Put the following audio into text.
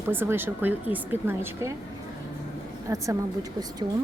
З вишивкою і спіднички. А це, мабуть, костюм.